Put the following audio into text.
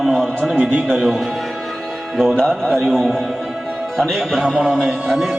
અર્ચન વિધિ કર્યો, ગૌદાન કર્યું, અનેક બ્રાહ્મણોને અનેક.